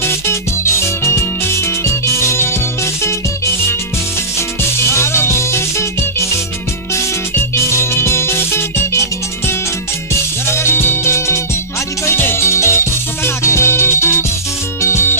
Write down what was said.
Wanjikũ-inĩ, ũka nake.